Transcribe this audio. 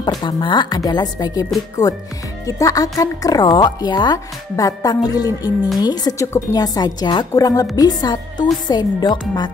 Pertama adalah sebagai berikut. Kita akan kerok ya batang lilin ini secukupnya saja, kurang lebih 1 sendok makan.